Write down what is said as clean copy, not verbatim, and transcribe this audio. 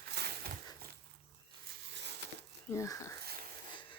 เนี่ยค่ะ